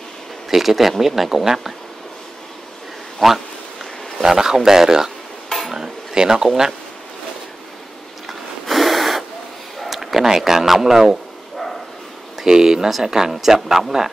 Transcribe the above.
thì cái tẹt mít này cũng ngắt này. Hoặc là nó không đề được thì nó cũng ngắt. Cái này càng nóng lâu thì nó sẽ càng chậm đóng lại.